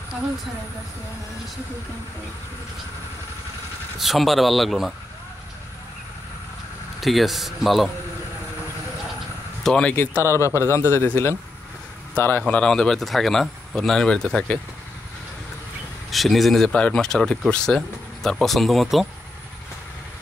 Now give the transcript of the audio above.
পাগল ছাড়ার কাছে। সোমবারে ভালো লাগলো না? ঠিক আছে, ভালো। তো অনেকেই তারার ব্যাপারে জানতে চাইতেছিলেন, তারা এখন আর আমাদের বাড়িতে থাকে না, ওর নানির বাড়িতে থাকে। সে নিজে নিজে প্রাইভেট মাস্টারও ঠিক করছে তার পছন্দ মতো।